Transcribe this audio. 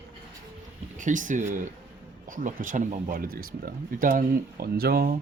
케이스 쿨러 교체하는 방법 알려드리겠습니다. 일단 먼저